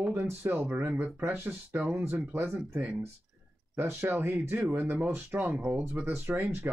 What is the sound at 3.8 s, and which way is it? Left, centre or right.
Speech, right.